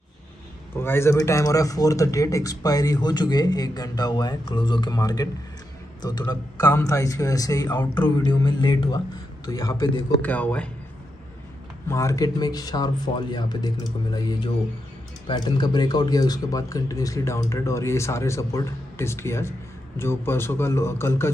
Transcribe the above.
तो गाइस अभी टाइम हो रहा है 4:38, एक्सपायरी हो चुकी है, 1 घंटा हुआ है क्लोज होके मार्केट। तो थोड़ा काम था इसकी वजह से ही आउटरो वीडियो में लेट हुआ। तो यहाँ पे देखो क्या हुआ है, मार्केट में एक शार्प फॉल यहाँ पे देखने को मिला। ये जो पैटर्न का ब्रेकआउट गया उसके बाद continuously down trend, और ये सारे सपोर्ट टेस्ट किया जो परसों का कल का।